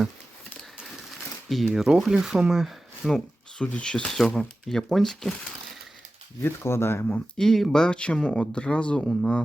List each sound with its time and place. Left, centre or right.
1.5 s speech: centre
2.5 s a sound: centre
3.6 s speech: left; by 5.3 s centre
6.4 s speech: left
7.3 s speech: centre